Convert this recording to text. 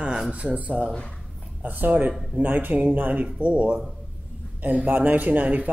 Time since I started in 1994, and by 1995.